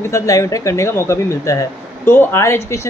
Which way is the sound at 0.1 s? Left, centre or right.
Left.